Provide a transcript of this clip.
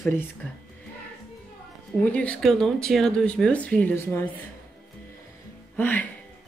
Fresca. O único que eu não tinha era dos meus filhos, mas... Ai.